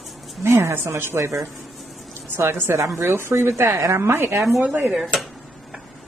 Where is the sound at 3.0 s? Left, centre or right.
Right.